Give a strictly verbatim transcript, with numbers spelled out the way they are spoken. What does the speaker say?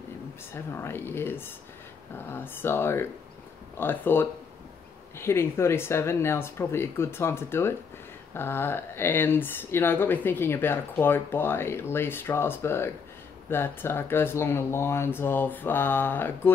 in seven or eight years. Uh, so I thought hitting thirty-seven now is probably a good time to do it. Uh, and, you know, it got me thinking about a quote by Lee Strasberg that uh, goes along the lines of uh, good